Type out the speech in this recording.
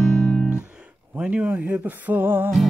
When you were here before.